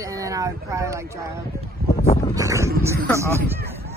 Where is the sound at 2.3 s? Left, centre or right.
Centre.